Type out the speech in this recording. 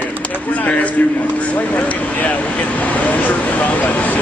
These past few months. Yeah, we get jerked around by the